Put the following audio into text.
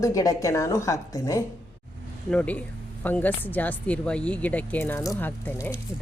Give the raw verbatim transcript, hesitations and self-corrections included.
ಗಿಡಕ್ಕೆ ನಾನು ಹಾಕ್ತೇನೆ. ನೋಡಿ, ಫಂಗಸ್ ಜಾಸ್ತಿ ಇರುವ ಈ ಗಿಡಕ್ಕೆ ನಾನು ಹಾಕ್ತೇನೆ.